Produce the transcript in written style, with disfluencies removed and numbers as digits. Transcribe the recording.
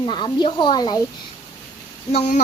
น้ำยี่ห้ออะไร น้